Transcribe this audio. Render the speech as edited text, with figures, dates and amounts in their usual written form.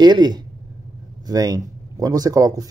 Ele vem, quando você coloca o